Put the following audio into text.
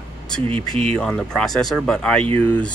TDP on the processor, but I use